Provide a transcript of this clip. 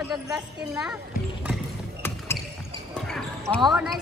Nag-glass skin na. Oh, nice.